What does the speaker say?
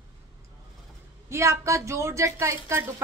ये आपका जॉर्जेट का इसका दुपट्टा।